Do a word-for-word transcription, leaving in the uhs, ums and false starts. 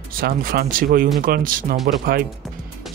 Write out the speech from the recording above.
San Francisco Unicorns, number five.